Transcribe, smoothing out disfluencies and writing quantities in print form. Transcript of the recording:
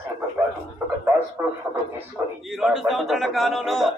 పాటు ఒక passport photo తీసుకొని ఈ 2 సంవత్సరాల కాలంలో.